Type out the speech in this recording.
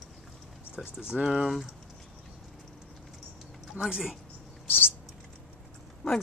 Let's test the zoom. Muggsy. Psst.